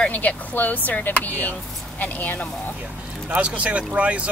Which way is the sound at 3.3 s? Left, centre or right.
Right.